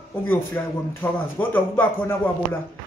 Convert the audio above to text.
Okuyofika kwaMthwakazi, kodwa kuba khona kwabo la.